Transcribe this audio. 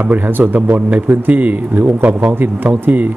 บริหารส่วนตำบลในพื้นที่หรือองค์กรปกครองท้องถิ่นท้องที่